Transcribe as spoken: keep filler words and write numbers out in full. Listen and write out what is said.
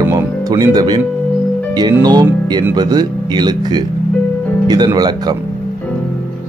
துணிந்தபின் எண்ணோம் என்பது இழுக்கு. இதன் விளக்கம்.